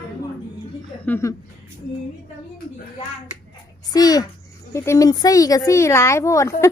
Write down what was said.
ซี วิตามินซีก็ซีหลายโพด.